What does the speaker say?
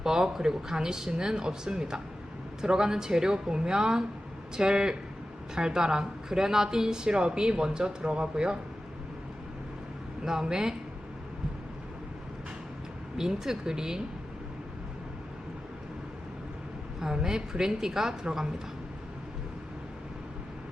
법 그리고 가니쉬는 없습니다. 들어가는 재료 보면 제일 달달한 그레나딘 시럽이 먼저 들어가고요. 그 다음에 민트 그린, 다음에 브랜디가 들어갑니다.